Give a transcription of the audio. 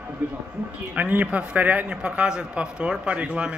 Они не повторяют, не показывают повтор по регламенту.